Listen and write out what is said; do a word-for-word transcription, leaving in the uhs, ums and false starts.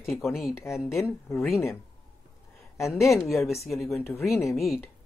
Click on it and then rename, and then we are basically going to rename it.